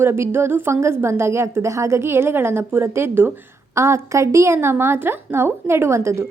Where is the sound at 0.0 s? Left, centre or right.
Centre.